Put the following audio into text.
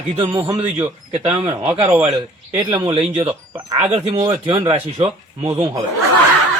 કીધું ને હું સમજી ગયો કે તમે મને હોકારો વાળ્યો છે, એટલે હું લઈને ગયો તો. પણ આગળથી હું હવે ધ્યાન રાખીશ હો. હું શું હવે.